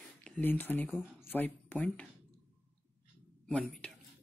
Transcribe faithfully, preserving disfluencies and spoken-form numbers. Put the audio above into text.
Length भनेको five point one metre.